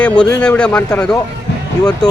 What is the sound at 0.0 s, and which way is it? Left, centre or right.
Speech, centre.